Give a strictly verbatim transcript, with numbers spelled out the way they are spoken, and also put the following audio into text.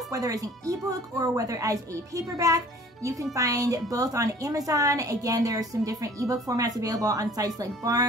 Whether as an ebook or whether as a paperback. You can find both on Amazon. Again, there are some different ebook formats available on sites like Barnes.